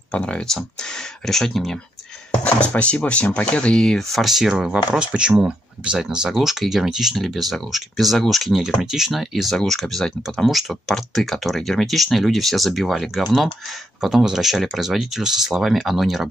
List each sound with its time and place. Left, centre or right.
0.1 s speech: centre
0.5 s speech: centre
2.4 s speech: centre
4.2 s speech: centre